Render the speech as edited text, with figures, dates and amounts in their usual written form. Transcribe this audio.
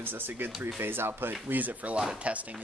Gives us a good three-phase output. We use it for a lot of testing.